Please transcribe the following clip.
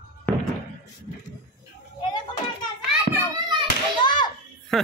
ये देखो मैं कैसे।